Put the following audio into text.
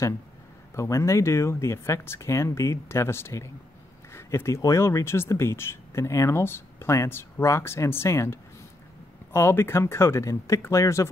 But when they do, the effects can be devastating. If the oil reaches the beach, then animals, plants, rocks, and sand all become coated in thick layers of